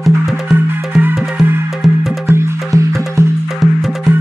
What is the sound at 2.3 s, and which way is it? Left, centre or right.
Music, right.